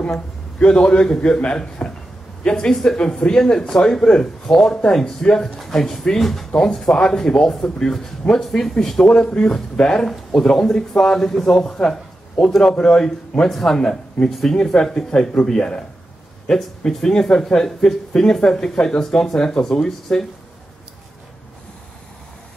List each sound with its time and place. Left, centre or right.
0.6 s a man's voice: centre